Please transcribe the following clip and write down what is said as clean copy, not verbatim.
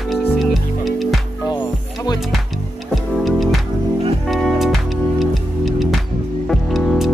是新的地方。哦，他不会。